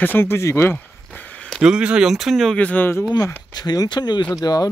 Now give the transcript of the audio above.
대성부지고요. 여기서 영천역에서 조금만, 영천역에서.